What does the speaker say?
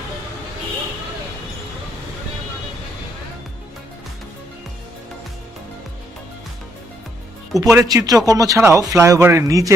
উপরের চিত্রকর্ম ছাড়াও ফ্লাইওভারের নিচে